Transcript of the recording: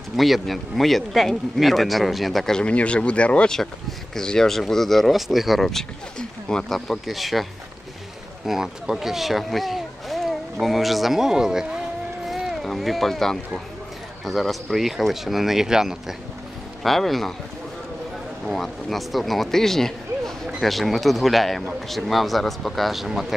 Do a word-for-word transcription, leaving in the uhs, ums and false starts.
Моє дня, моє День мій день народження. Народження, да, каже, мені вже буде рочок. Каже, я вже буду дорослий горобчик. От, а поки що, от, поки що ми, бо ми вже замовили там віп-альтанку, а зараз приїхали ще на неї глянути. Правильно? От, наступного тижня, каже, ми тут гуляємо. Каже, ми вам зараз покажемо.